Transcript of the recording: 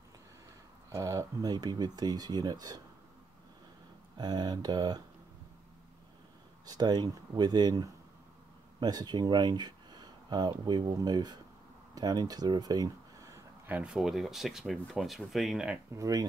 Maybe with these units, and staying within messaging range, we will move down into the ravine and forward. They've got 6 moving points. Ravine